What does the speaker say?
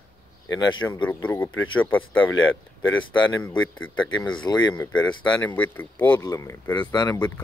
И начнем друг другу плечо подставлять. Перестанем быть такими злыми, перестанем быть подлыми, перестанем быть.